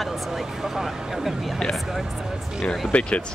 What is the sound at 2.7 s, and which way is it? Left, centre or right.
Speech, left.